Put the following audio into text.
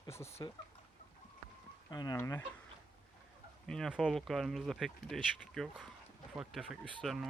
Isısı önemli. Yine folluklarımızda pek bir değişiklik yok. Ufak tefek üstlerine.